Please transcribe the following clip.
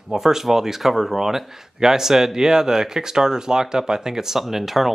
Well, first of all, these covers were on it. The guy said, yeah, the Kickstarter's locked up. I think it's something internal.